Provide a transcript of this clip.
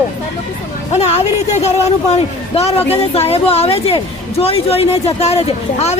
અને આવી રીતે કરવાનું પાણી. દર વખતે સાહેબો આવે છે, જોઈ જોઈને જતા રહે છે. આવે.